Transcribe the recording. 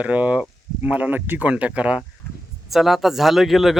तर मला नक्की कॉन्टॅक्ट करा. चला, आता झालं गेलं.